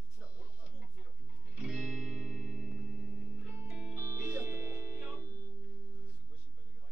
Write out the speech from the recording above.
いいやっても。いいよ。すごい心配だけど。